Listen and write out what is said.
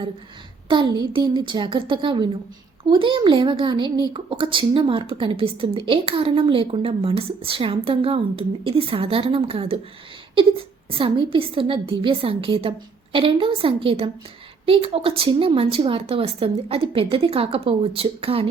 తల్లి, దీన్ని జాగ్రత్తగా విను. ఉదయం లేవగానే నీకు ఒక చిన్న మార్పు కనిపిస్తుంది. ఏ కారణం లేకుండా మనసు శాంతంగా ఉంటుంది. ఇది సాధారణం కాదు. ఇది సమీపిస్తున్న దివ్య సంకేతం. రెండవ సంకేతం, నీకు ఒక చిన్న మంచి వార్త వస్తుంది. అది పెద్దది కాకపోవచ్చు, కానీ